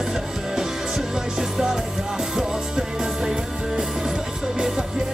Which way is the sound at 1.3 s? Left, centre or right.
Centre.